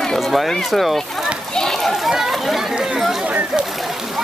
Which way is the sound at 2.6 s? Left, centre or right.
Centre.